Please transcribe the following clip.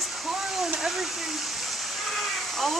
Coral and everything. All